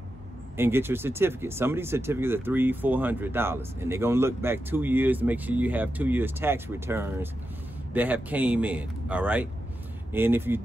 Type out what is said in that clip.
And get your certificate. Some of these certificates are $300, $400, and they're gonna look back 2 years to make sure you have 2 years tax returns that have came in, all right? And if you